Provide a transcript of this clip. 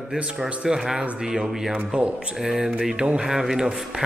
This car still has the OEM bulbs and they don't have enough